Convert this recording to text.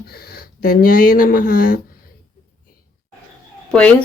ధన్యాయ నమః. పోయిన.